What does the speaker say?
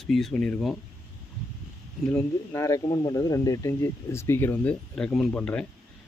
Use பண்ணியிருக்கோம். இதில் வந்து நான் ரெக்கமெண்ட் பண்ணுறது ரெண்டு 8 இன்ச்சு ஸ்பீக்கர் வந்து ரெக்கமெண்ட் பண்ணுறேன்.